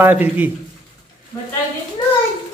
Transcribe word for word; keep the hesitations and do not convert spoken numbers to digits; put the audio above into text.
ફિરકી. બતાવજે.